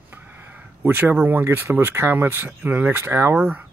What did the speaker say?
Whichever one gets the most comments in the next hour.